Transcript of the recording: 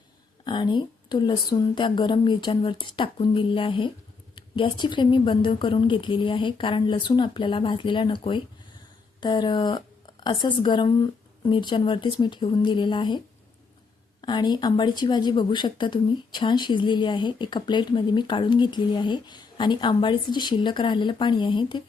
आणि तो लसूण त्या गरम मिरच्यांवरतीच टाकून दिलेला आहे. गॅसची फ्लेम मी बंद करून घेतलेली आहे, कारण लसूण आपल्याला भाजलेला नको आहे. तर असंच गरम मिरच्यांवरतीच मी ठेवून दिलेला आहे. आणि आंबाडीची भाजी बघू शकता तुम्ही, छान शिजलेली आहे. एका प्लेटमध्ये मी काढून घेतलेली आहे आणि आंबाडीचं जे शिल्लक राहिलेलं पाणी आहे ते.